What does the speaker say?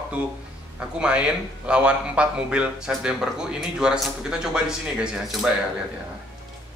Waktu aku main lawan 4 mobil side damperku, ini juara satu. Kita coba di sini guys ya. Coba ya, lihat ya.